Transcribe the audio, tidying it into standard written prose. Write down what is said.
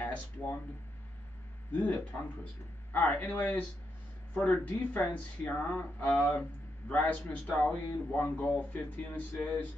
Asplund. Ugh, tongue twister. Alright, anyways, for their defense here, Rasmus Dahlin, 1 goal, 15 assists.